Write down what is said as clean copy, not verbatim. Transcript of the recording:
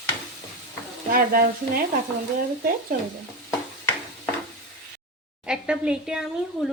আদা রসুনের কাঁচা গন্ধ যাতে চলে যায়। একটা প্লেটে আমি হলুদ।